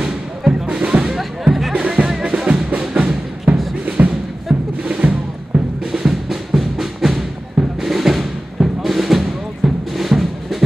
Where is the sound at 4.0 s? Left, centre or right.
Right.